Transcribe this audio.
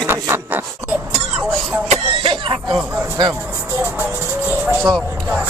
Oh, damn. So.